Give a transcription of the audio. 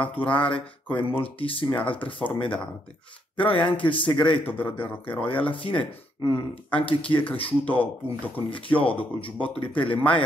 Maturare come moltissime altre forme d'arte. Però è anche il segreto vero del rock and roll e alla fine anche chi è cresciuto appunto con il chiodo, col giubbotto di pelle, mai.